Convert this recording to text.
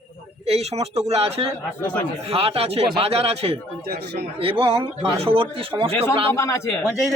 এই সমস্তগুলো আছে, হাট আছে, বাজার আছে এবং পার্শ্ববর্তী সমস্ত গ্রাম আছে।